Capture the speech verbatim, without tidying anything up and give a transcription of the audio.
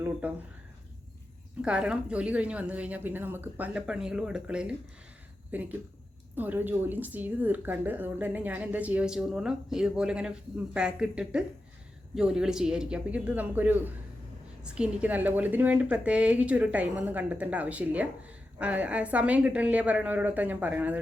കേട്ടോ. കാരണം ജോലി കഴിഞ്ഞ് വന്നു കഴിഞ്ഞാൽ പിന്നെ നമുക്ക് പല പണികളും അടുക്കളയിൽ, എനിക്ക് ഓരോ ജോലിയും ചെയ്ത് തീർക്കാണ്ട്. അതുകൊണ്ട് തന്നെ ഞാൻ എന്താ ചെയ്യുക വെച്ചെന്ന് പറഞ്ഞാൽ ഇതുപോലെ ഇങ്ങനെ പാക്ക് ഇട്ടിട്ട് ജോലികൾ ചെയ്യാതിരിക്കും. അപ്പോൾ ഇത് നമുക്കൊരു സ്കിന്നിക്ക് നല്ലപോലെ, ഇതിന് വേണ്ടി പ്രത്യേകിച്ചൊരു ടൈമൊന്നും കണ്ടെത്തേണ്ട ആവശ്യമില്ല. സമയം കിട്ടണില്ല പറയണവരോടൊത്താണ് ഞാൻ പറയണത്.